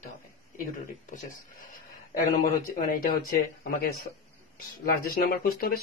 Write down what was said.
হবে। এই দুটো প্রসেস। এক নম্বর হচ্ছে, মানে এটা হচ্ছে আমাকে লার্জেস্ট নাম্বার খুঁজতে হবে।